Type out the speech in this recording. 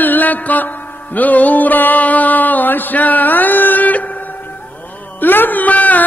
لقى نور شاد لما.